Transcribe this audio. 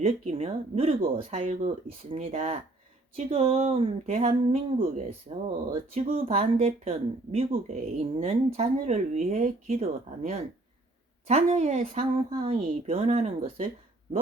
느끼며 누리고 살고 있습니다. 지금 대한민국에서 지구 반대편 미국에 있는 자녀를 위해 기도하면 자녀의 상황이 변하는 것을